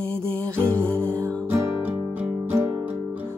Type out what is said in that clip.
Des rivières.